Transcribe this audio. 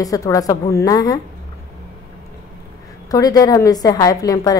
इसे थोड़ा सा भूनना है। थोड़ी देर हम इसे हाई फ्लेम पर।